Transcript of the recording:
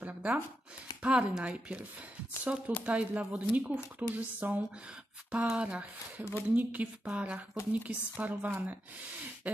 Prawda? Pary najpierw. Co tutaj dla wodników, którzy są w parach? Wodniki w parach, wodniki sparowane.